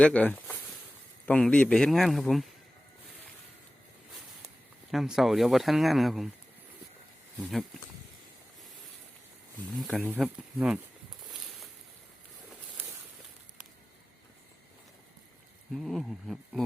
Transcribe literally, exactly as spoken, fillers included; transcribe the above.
ก็ ต้องรีบไปเฮ็ดงานครับผม ยามเช้าเดี๋ยวบ่ทันงานครับผม นี่ครับ อืมกันนี่ครับน้อง โอ้ครับ